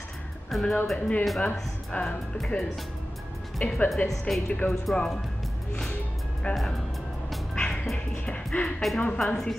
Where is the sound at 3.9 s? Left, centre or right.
Centre.